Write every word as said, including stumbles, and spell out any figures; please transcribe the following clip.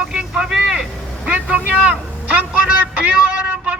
법이 대통령 정권을 비호하는 법.